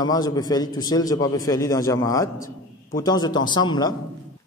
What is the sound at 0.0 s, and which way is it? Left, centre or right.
A man's voice, centre.